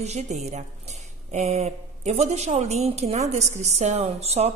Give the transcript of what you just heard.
Frigideira. Eu vou deixar o link na descrição só.